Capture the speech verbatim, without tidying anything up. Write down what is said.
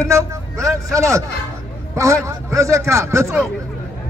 ነው? በሰላት፣ በሐጅ፣ በዘካ፣ በጾም።